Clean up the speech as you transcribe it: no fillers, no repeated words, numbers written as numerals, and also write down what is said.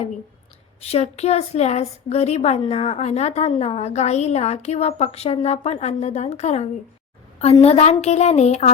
शक्य असल्यास गरिबांना, अनाथांना, गाईला किंवा पक्ष्यांना पण अन्नदान करावे. अन्नदान केल्याने.